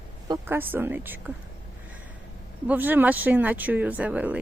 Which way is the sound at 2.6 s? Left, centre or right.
Centre.